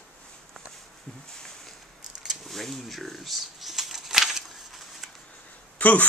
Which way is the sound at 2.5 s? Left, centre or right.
Centre.